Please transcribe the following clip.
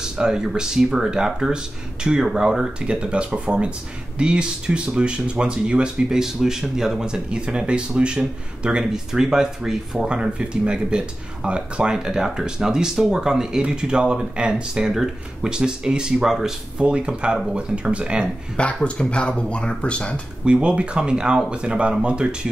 Your receiver adapters to your router to get the best performance. These two solutions, one's a USB-based solution, the other one's an Ethernet-based solution. They're going to be 3x3 450 megabit client adapters. Now these still work on the 802.11n standard, which this AC router is fully compatible with in terms of N. Backwards compatible 100%. We will be coming out within about a month or two.